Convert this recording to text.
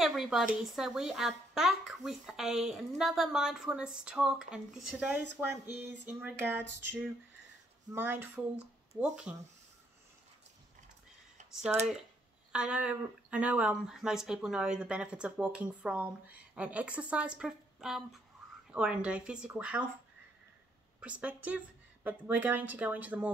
Everybody, so we are back with another mindfulness talk, and today's one is in regards to mindful walking. So I know most people know the benefits of walking from an exercise or in a physical health perspective, but we're going to go into the more